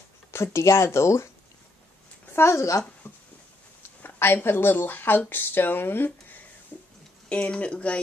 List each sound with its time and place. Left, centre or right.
0.3 s speech: left
2.3 s speech: left
4.0 s speech: left
6.7 s a sound: left
7.2 s speech: centre